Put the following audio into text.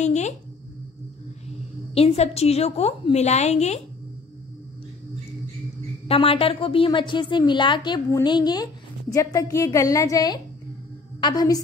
इन सब चीज़ों को मिलाएंगे। टमाटर को भी हम अच्छे से मिला के भूनेंगे जब तक ये गल ना जाए। अब हम इस